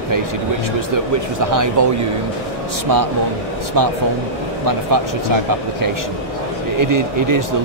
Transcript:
Which was the high volume smartphone manufacturer type application. It is the